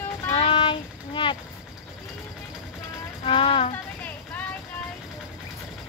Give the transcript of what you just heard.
Bye. Ingat. Ah. Saturday. Bye, guys.